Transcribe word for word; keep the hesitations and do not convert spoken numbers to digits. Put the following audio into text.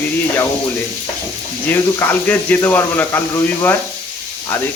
বেরিয়ে যাবো বলে, যেহেতু কালকে যেতে পারবো না, কাল রবিবার। আর।